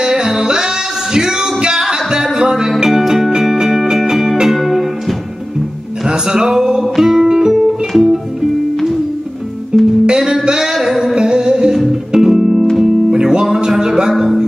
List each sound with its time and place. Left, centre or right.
0.0 s music: centre
2.9 s music: centre
6.0 s music: centre
9.7 s music: centre
14.1 s music: centre